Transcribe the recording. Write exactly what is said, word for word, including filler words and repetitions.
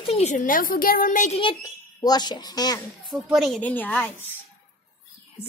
Thing you should never forget when making it, wash your hands before putting it in your eyes.